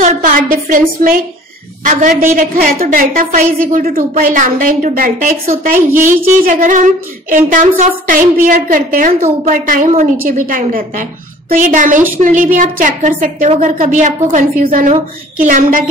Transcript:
और path difference में अगर दे रखा है तो delta phi is equal to 2 pi lambda into delta x होता है। यही चीज अगर हम in terms of time period करते हैं तो ऊपर टाइम और नीचे भी टाइम रहता है। तो ये डायमेंशनली भी आप चेक कर सकते हो अगर कभी आपको कंफ्यूजन हो कि लैम्डा।